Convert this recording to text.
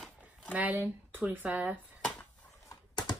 Madden 25.